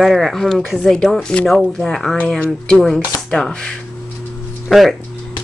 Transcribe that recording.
Better at home because they don't know that I am doing stuff. Or.